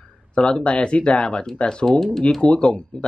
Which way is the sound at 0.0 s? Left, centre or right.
Left.